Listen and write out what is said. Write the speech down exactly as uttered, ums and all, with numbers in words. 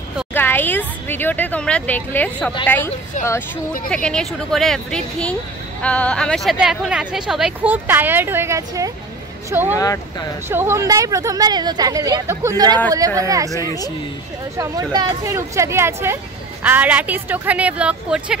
তো গাইস, ভিডিওতে তোমরা দেখলে সবটাই, শ্যুট থেকে নিয়ে শুরু করে এভরিথিং। আমার সাথে এখন আছে সবাই, খুব টায়ার্ড হয়ে গেছে। সোহম সোহম দাই প্রথমবার এলো চ্যানেলে, এতক্ষণ ধরে বলে বলে আসেনি। সমরদা আছে, রূপচাদি আছে, আর আর্টিস্ট ওখানে ব্লগ করছে।